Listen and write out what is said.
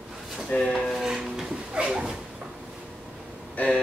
And.